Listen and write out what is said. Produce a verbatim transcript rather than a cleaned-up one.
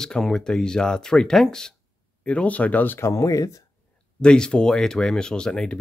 Come with these uh, three tanks. It also does come with these four air-to-air missiles that need to be.